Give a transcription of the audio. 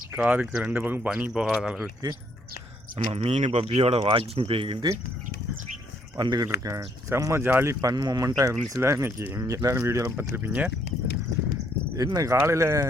காதுக்கு ரெண்டு பக்கம் பனி போகாத அளவுக்கு நம்ம மீன் பப்பியோட வாக்கிங் போய்கிட்டு வந்துக்கிட்டு இருக்கேன். செம்ம ஜாலி ஃபன் மூமெண்ட்டாக இருந்துச்சுல இன்றைக்கி. நீங்கள் எல்லோரும் வீடியோவில் பார்த்துருப்பீங்க. என்ன காலையில்.